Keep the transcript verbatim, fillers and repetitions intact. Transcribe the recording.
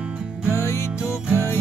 大都会。